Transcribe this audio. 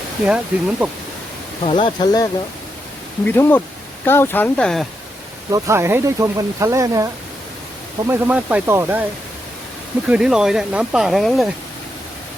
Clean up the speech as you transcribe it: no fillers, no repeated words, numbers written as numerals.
นี่ฮะถึงน้ำตก ผาลาดชั้นแรกแล้ว มีทั้งหมด 9 ชั้นแต่ เราถ่ายให้ได้ชมกันชั้นแรกนะฮะ เพราะไม่สามารถไปต่อได้ เมื่อคืนนี้ลอยเนี่ยน้ำป่าทั้งนั้นเลย